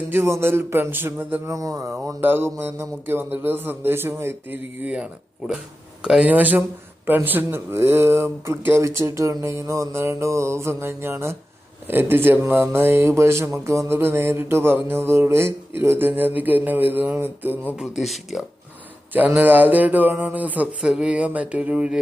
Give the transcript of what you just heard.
മുതൽ പെൻഷൻ വിതരണം ഉണ്ടാകുമെന്ന് മുഖ്യമന്ത്രിയുടെ സന്ദേശം എത്തിയിരിക്കുകയാണ്. കൂടെ കഴിഞ്ഞ വർഷം പെൻഷൻ പ്രഖ്യാപിച്ചിട്ടുണ്ടെങ്കിലും 1-2 ദിവസം കഴിഞ്ഞാണ് എത്തിച്ചേർന്നതെന്ന് ഈ പ്രാവശ്യം മുഖ്യമന്ത്രി നേരിട്ട് പറഞ്ഞതോടെ 25-ാം തീയതി തന്നെ വിതരണം എത്തുമെന്ന് പ്രതീക്ഷിക്കാം. ചാനൽ ആദ്യമായിട്ട് വേണമെങ്കിൽ സബ്സ്ക്രൈബ് ചെയ്യുക. മറ്റൊരു വീഡിയോ.